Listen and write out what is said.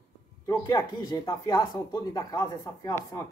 Troquei aqui, gente, a fiação toda da casa, essa fiação aqui.